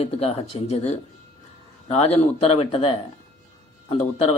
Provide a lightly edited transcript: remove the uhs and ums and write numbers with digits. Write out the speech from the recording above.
செஞ்சது. ராஜன் உத்தரவிட்டதை அந்த உத்தரவை.